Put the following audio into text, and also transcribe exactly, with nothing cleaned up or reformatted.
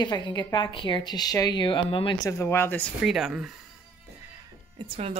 If I can get back here to show you a moment of the wildest freedom. It's one of the